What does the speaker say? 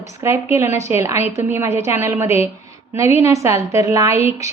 Subscribe केलं नसेल आणि तुम्ही माझ्या चॅनलमध्ये नवीन असाल तर लाईक.